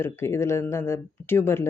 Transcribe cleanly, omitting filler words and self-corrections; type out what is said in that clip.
இருக்குது. இதில் இருந்து அந்த டியூபரில்.